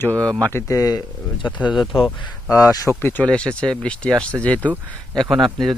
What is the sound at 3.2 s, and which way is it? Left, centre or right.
Speech, centre.